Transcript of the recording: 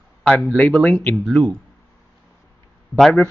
I'm labeling in blue. By